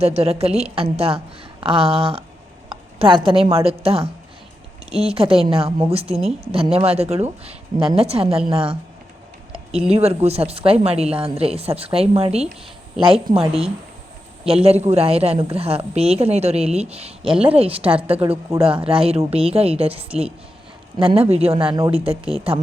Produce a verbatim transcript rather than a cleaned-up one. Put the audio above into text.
ದೊರಕಲಿ ಅಂತ ಪ್ರಾರ್ಥನೆ ಮಾಡುತ್ತಾ ಈ ಕಥೆಯನ್ನು ಮುಗಿಸ್ತೀನಿ. ಧನ್ಯವಾದಗಳು. ನನ್ನ ಚಾನಲ್ನ ಇಲ್ಲಿವರೆಗೂ ಸಬ್ಸ್ಕ್ರೈಬ್ ಮಾಡಿಲ್ಲ ಅಂದರೆ ಸಬ್ಸ್ಕ್ರೈಬ್ ಮಾಡಿ, ಲೈಕ್ ಮಾಡಿ. ಎಲ್ಲರಿಗೂ ರಾಯರ ಅನುಗ್ರಹ ಬೇಗನೆ ದೊರೆಯಲಿ, ಎಲ್ಲರ ಇಷ್ಟಾರ್ಥಗಳು ಕೂಡ ರಾಯರು ಬೇಗ ಈಡೇರಿಸಲಿ. ನನ್ನ ವಿಡಿಯೋನ ನೋಡಿದ್ದಕ್ಕೆ ತಮ್ಮ.